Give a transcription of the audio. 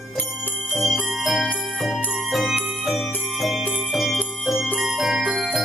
(no speech)